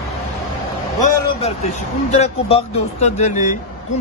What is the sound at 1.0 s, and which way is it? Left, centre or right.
A man's voice, centre.